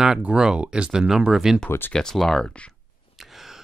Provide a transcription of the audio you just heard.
Grow as the number of inputs gets large.